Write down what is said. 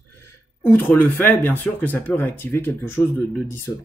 Outre le fait, bien sûr, que ça peut réactiver quelque chose de dissonant.